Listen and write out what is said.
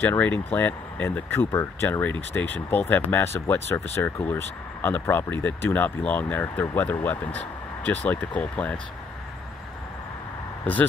Generating plant and the Cooper Generating Station both have massive wet surface air coolers on the property that do not belong there. They're weather weapons, just like the coal plants. This